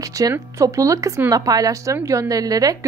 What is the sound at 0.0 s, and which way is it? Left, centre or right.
A woman's voice, right.